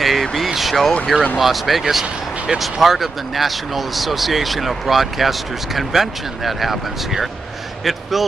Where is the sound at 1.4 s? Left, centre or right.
Centre.